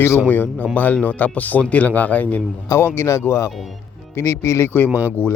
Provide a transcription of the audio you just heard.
Biro mo yun, ang mahal no, tapos konti lang kakainin mo. Ako ang ginagawa ko, pinipili ko yung mga gulay.